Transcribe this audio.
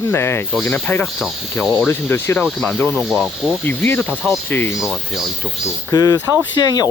네, 여기는 팔각정 이렇게 어르신들 쉬라고 이렇게 만들어 놓은 것 같고, 이 위에도 다 사업지인 것 같아요. 이쪽도 그 사업 시행이.